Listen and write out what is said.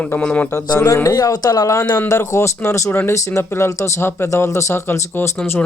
ఉంటాం అన్నమాట. చూడండి, అవతల అలానే అందరు కోస్తున్నారు చూడండి, చిన్న పిల్లలతో సహా పెద్దవాళ్ళతో సహా కలిసి కోస్తున్నాం చూడండి.